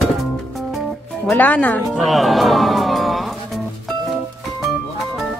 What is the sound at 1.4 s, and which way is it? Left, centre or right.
Speech, centre.